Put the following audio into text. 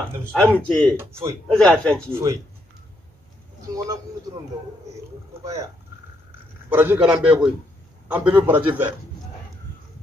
A ye mun cɛ ye? Foyi. Ne se ka fɛn ci ye. Foyi. Kungona mun dɔrɔn don o kobaya. Baraji ka d'an bɛɛ ye koyi. An bɛɛ bɛ baraji fɛ.